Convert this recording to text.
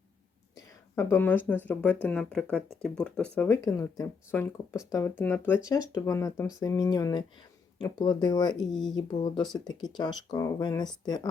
Або можна зробити, наприклад, Тібуртуса викинути, Соньку поставити на плече, щоб вона там свої міньйони оплодила і її було досить таки тяжко винести.